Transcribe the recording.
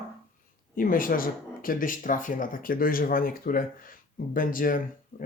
I myślę, że kiedyś trafię na takie dojrzewanie, które będzie